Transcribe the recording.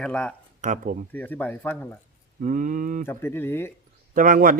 หั่นละ ครับผม ที่อธิบายให้ฟังหั่นละ จำเป็นอีหลี แต่ว่างวด